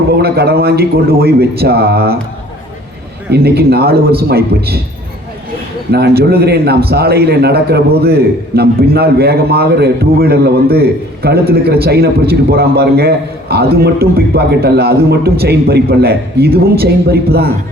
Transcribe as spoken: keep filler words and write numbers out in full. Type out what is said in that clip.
பவுனை கடன் வாங்கி கொண்டு போய் வச்சா இன்னைக்கு நாலு வருஷம் ஆயிப்போச்சு. நான் சொல்லுகிறேன், நாம் சாலையிலே நடக்கிற போது நம் பின்னால் வேகமாக டூ வீலரில் வந்து கழுத்தில் இருக்கிற செயினை பிரிச்சுட்டு போறான் பாருங்க, அது மட்டும் பிக் பாக்கெட் அல்ல, அது மட்டும் செயின் பறிப்பல்ல, இதுவும் செயின் பறிப்பு தான்.